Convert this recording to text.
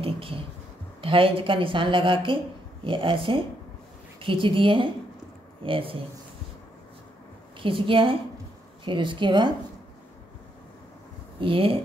देखिए 2.5 इंच का निशान लगा के ये ऐसे खींच दिए हैं, ये ऐसे खींच गया है। फिर उसके बाद ये।